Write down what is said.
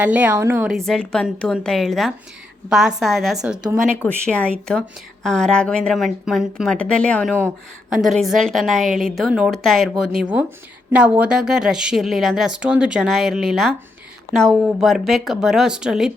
ಅಲ್ಲೇ ಅವನು ರಿಸಲ್ಟ್ ಬಂತು ಅಂತ ಹೇಳ್ದ, ಪಾಸಾದ. ಸೊ ತುಂಬಾ ಖುಷಿ ಆಯಿತು. ರಾಘವೇಂದ್ರ ಮಠದಲ್ಲೇ ಅವನು ಒಂದು ರಿಸಲ್ಟನ್ನು ಹೇಳಿದ್ದು ನೋಡ್ತಾ ಇರ್ಬೋದು ನೀವು. ನಾವು ಹೋದಾಗ ರಶ್ ಇರಲಿಲ್ಲ, ಅಂದರೆ ಅಷ್ಟೊಂದು ಜನ ಇರಲಿಲ್ಲ. ನಾವು ಬರೋ ಅಷ್ಟರಲ್ಲಿ.